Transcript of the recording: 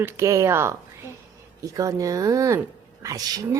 볼게요. 이거는 맛있는.